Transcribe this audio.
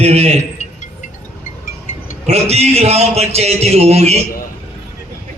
ಪ್ರತಿ ಗ್ರಾಮ ಪಂಚಾಯಿತಿಗೂ ಹೋಗಿ.